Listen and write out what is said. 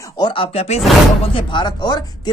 और आपके यहाँ पे कौन कौन से, भारत और।